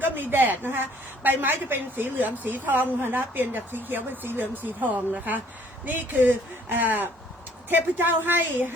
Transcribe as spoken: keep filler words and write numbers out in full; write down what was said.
ก็มีแดดนะคะ ใบไม้จะเป็นสีเหลืองสีทองค่ะนะเปลี่ยนจากสีเขียวเป็นสีเหลืองสีทองนะคะ นี่คืออา เทพเจ้าให้